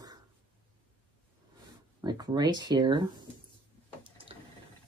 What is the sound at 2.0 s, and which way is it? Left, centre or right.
Speech, centre.